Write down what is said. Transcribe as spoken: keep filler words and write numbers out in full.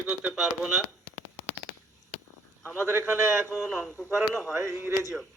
করতে পারবো না। আমাদের এখানে এখন অঙ্ক করানো হয় ইংরেজি অঙ্ক।